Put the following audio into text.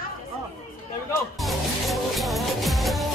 There we go.